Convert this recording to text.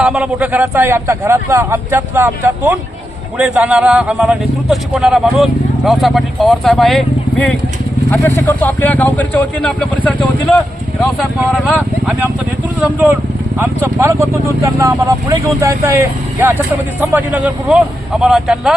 आम्हाला मोठं करायचं आहे. आमच्या घरातला, आमच्यातला, आमच्यातून पुढे जाणारा, आम्हाला नेतृत्व शिकवणारा माणूस रावसाहेब पाटील पवार साहेब आहे. मी अपेक्षा करतो आपल्या गावकरीच्या वतीनं, आपल्या परिसराच्या वतीनं, रावसाहेब पवारांना आम्ही आमचं नेतृत्व समजून, आमचं पालकत्व देऊन त्यांना आम्हाला पुढे घेऊन जायचं आहे. या छत्रपती संभाजीनगर पूर्वक आम्हाला त्यांना.